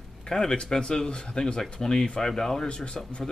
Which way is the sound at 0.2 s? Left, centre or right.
Centre.